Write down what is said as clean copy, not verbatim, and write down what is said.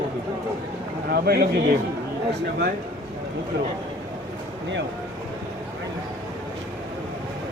હા ભાઈ, લખજો બે. ભાઈ. 90.